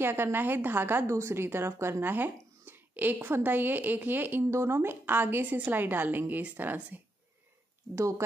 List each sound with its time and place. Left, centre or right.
0.0 s a woman's voice: right
1.0 s speech: right
4.5 s a woman's voice: right